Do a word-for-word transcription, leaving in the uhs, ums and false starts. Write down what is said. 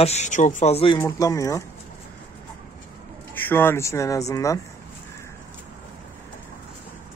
Çok fazla yumurtlamıyor. Şu an için en azından.